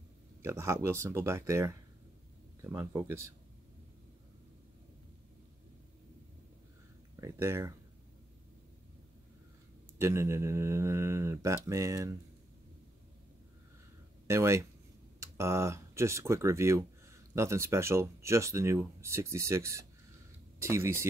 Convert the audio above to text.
Got the Hot Wheels symbol back there. Come on, focus. Right there. Batman. Anyway, just a quick review. Nothing special. Just the new 66 TV series.